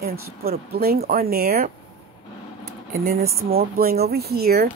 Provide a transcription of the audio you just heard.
And she put a bling on there. And then a small bling over here.